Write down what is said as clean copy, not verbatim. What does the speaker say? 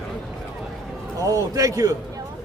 오, thank you.